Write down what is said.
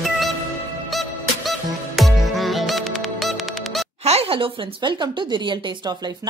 Hi hello friends, welcome to the real taste of life.